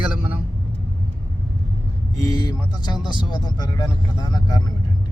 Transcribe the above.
మనం? ఈ మత ఛాందసవాదం పెరగడానికి ప్రధాన కారణం ఏంటంటే,